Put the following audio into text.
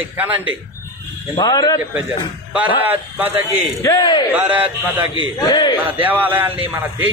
కనండి. భారత్ భారత్ మాతాకి, భారత్ మాతాకి. మన దేవాలయాల్ని, మన దేశ.